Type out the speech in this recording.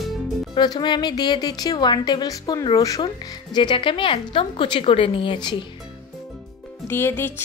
প্রথমে আমি দিয়ে দিচ্ছি 1 টেবিল স্পুন রসুন, যেটাকে আমি একদম কুচি করে নিয়েছি। দিয়ে দিচ্ছি।